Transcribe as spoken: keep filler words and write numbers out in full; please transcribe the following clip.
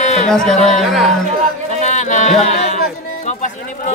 Tengah sekarang. Tengah, nah. Ya. Kompas ini belum.